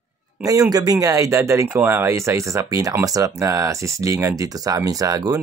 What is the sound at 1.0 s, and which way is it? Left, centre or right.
Speech, right.